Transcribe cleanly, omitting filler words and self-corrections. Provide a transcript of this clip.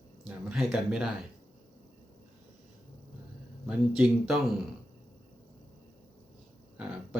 นะมันให้กันไม่ได้ มันจึงต้อง ป